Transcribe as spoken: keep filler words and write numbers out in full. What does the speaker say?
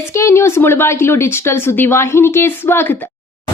S K news Mulbagal digital ಸುದ್ದಿವಾಹಿನಿಗೆ ಸ್ವಾಗತ.